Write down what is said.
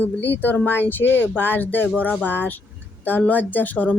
বলি তোর মাইনসে বাস দেয় বড় বাস, তার লজ্জা সরম।